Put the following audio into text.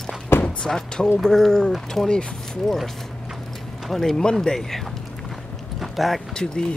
It's October 24th on a Monday. Back to the